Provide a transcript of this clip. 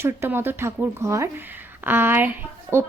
ছোট্ট মতো ঠাকুর ঘর। আর।